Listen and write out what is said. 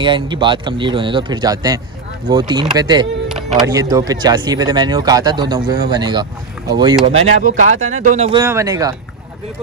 इनकी बात कंप्लीट होने तो फिर जाते हैं। वो 3 पे थे और ये 2.85 पे थे। मैंने वो कहा था 2.90 में बनेगा और वही हुआ। मैंने आपको कहा था ना 2.90 में बनेगा।